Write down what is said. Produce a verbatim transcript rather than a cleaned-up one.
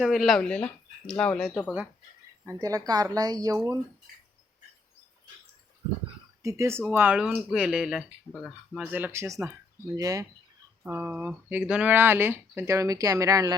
वेल लावलेला लावला आहे तो बघा. आणि त्याला कारला येऊन तिथेच वाळून गेलेलं आहे बघा. माझं लक्षच ना, म्हणजे एक दोन वेळा आले पण त्यावेळी मी कॅमेरा आणला.